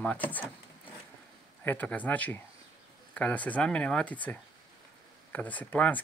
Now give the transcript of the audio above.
Matica. Eto ga, znači, kada se zamijene matice, kada se planski